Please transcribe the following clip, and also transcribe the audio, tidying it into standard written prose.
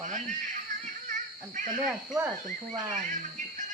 มัน อันก็แม่ตัวเป็นผู้ว่าอั่น